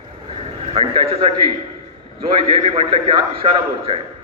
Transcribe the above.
आणि त्याच्यासाठी जे मी म्हटलं की हा इशारा मोर्चा आहे.